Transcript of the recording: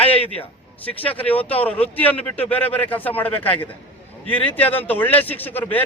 ಇದೆಯಾ? ಶಿಕ್ಷಕರು ಇವತ್ತು ಅವರ ವೃತ್ತಿಯನ್ನು ಬಿಟ್ಟು ಬೇರೆ ಬೇರೆ ಕೆಲಸ ಮಾಡಬೇಕಾಗಿದೆ. ಈ ರೀತಿಯಾದಂಥ ಒಳ್ಳೆ ಶಿಕ್ಷಕರು ಬೇರೆ.